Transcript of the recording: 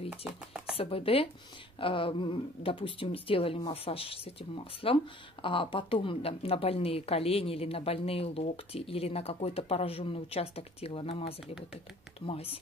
СБД, допустим, сделали массаж с этим маслом, а потом на больные колени или на больные локти или на какой-то пораженный участок тела намазали вот эту вот мазь.